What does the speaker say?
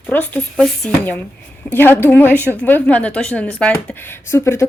Просто спасінням. Я думаю, що ви в мене точно не знайдете супер.